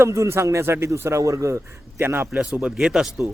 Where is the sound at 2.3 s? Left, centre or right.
Centre.